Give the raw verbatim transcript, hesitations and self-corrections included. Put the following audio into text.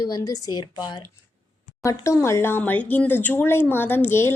வந்து சேர்ப்பார். மட்டுமல்லாமல் இந்த ஜூலை மாதம் ஏழாம்.